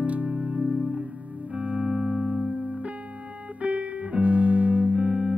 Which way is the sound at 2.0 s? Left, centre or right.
Centre.